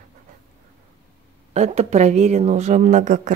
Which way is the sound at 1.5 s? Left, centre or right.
Right.